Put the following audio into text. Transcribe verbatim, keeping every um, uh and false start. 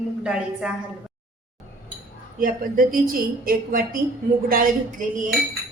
मूग डाळीचा हलवा. या पद्धतीची एक वाटी मूग डाळ घेतलेली आहे.